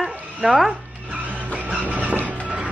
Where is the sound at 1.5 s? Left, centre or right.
Right.